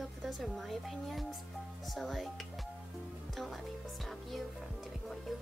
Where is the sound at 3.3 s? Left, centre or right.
Centre.